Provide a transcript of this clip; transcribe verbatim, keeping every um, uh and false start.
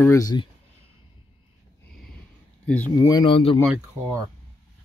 Where is he? He's went under my car.